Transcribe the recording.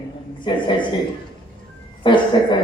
त्याच्याशी स्पष्ट.